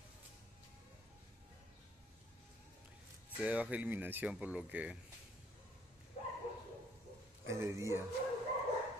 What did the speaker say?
Se ve baja iluminación por lo que es de día.